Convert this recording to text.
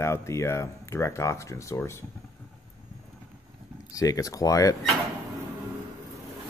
Without the direct oxygen source. See, it gets quiet.